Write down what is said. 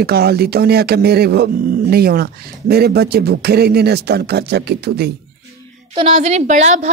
निकाल दिता। उन्हें आख्या मेरे नहीं आना, मेरे बच्चे भूखे रहंदे ने, अस तैनूं खर्चा कित्थों देई। तो नाज़रीन, बड़ा।